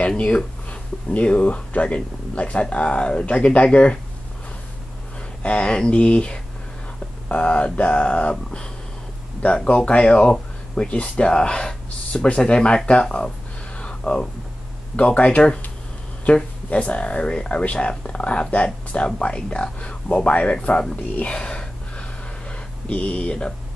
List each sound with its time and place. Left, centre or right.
0.7 s speech: left
5.4 s speech: left
9.7 s speech: left
13.7 s a sound: left
15.0 s speech: left